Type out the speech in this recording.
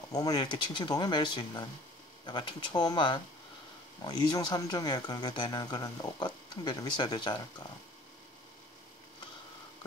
몸을 이렇게 칭칭 동여맬 수 있는 약간 촘촘한 2중 3중에 그렇게 되는 그런 옷 같은 게 좀 있어야 되지 않을까.